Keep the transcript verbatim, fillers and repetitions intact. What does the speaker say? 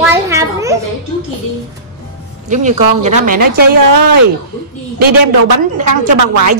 I have this? Giống như con vậy đó, mẹ nói: "Chay ơi, đi đem đồ bánh ăn cho bà ngoại."